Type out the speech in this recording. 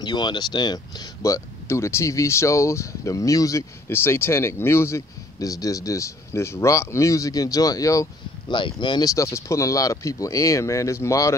You understand? But through the TV shows, the music, the satanic music, this rock music and joint, yo, like, man, this stuff is pulling a lot of people in, man. This